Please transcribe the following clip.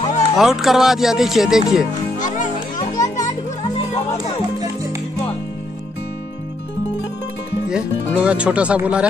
Out करवा दिया। देखिए देखिए, ये हम लोग का छोटा सा बॉलर है।